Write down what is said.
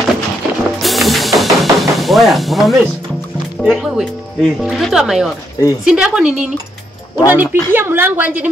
Oya, Mama Mesh. Wewe. Mtoto wa Mayoga. Sinda yako ni nini? Unanipigia mlango anje.